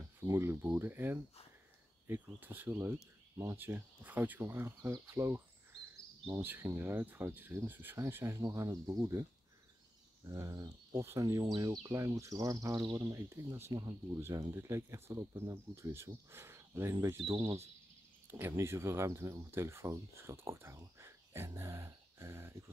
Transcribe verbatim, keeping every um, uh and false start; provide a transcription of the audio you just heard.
Vermoedelijk broeden. En ik, het was heel leuk. Mannetje of vrouwtje kwam aangevlogen. Mannetje ging eruit, vrouwtje erin. Dus waarschijnlijk zijn ze nog aan het broeden. Uh, of zijn de jongen heel klein, moeten ze warm gehouden worden. Maar ik denk dat ze nog aan het broeden zijn. Want dit leek echt wel op een uh, broedwissel. Alleen een beetje dom, want ik heb niet zoveel ruimte meer op mijn telefoon. Dus ik ga het kort houden. En uh, uh, ik was